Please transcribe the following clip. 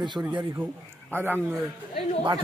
स्वर्गियारिखौ आरो आङो बाथौ।